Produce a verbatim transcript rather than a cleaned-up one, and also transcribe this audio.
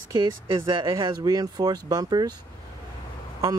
Case is that it has reinforced bumpers on